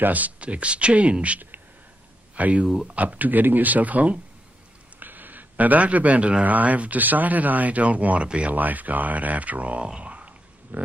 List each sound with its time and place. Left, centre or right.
0.0 s speech: right
2.6 s speech: centre
2.9 s speech: right
5.0 s a sound: right
6.4 s speech: right
9.9 s grunt: right
10.7 s speech: right